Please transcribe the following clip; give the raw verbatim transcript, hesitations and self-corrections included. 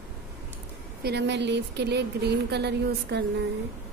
फिर हमें लीफ के लिए green colour use करना है।